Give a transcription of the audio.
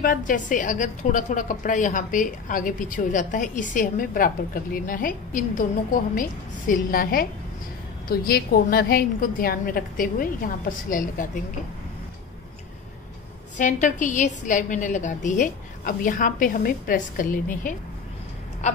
बाद जैसे अगर थोड़ा थोड़ा कपड़ा यहाँ पे आगे पीछे हो जाता है, इसे हमें बराबर कर लेना है। इन दोनों को हमें सिलना है। तो ये कॉर्नर है, इनको ध्यान में रखते हुए यहाँ पर सिलाई लगा देंगे। सेंटर की ये सिलाई मैंने लगा दी है। अब यहाँ पे हमें प्रेस कर लेने हैं। अब